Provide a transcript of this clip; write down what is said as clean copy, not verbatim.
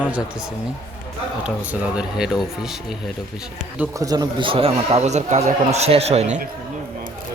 যাইতেছি আমি। এটা হচ্ছে তাদের হেড অফিস। এই হেড অফিসে দুঃখজনক বিষয়, আমার কাগজের কাজ এখনো শেষ হয়নি।